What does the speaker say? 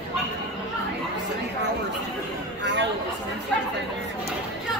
Hours. Hours.